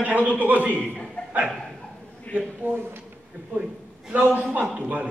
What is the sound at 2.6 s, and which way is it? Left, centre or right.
Speech, right.